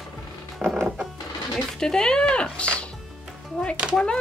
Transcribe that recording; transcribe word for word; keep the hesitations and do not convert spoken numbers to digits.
Lift it out. Like voila.